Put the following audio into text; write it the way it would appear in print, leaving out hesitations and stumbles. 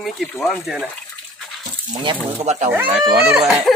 มีกี่ตัวมันเจอนะ มึงแงบมือก็บ่เตา หลายตัวด้วย